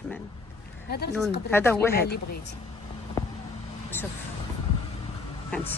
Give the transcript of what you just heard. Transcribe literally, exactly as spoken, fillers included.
هذا. لون. هذا هو هذا. اللي بغيتي. شوف. هانتي.